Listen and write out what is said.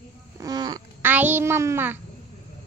I, mamma.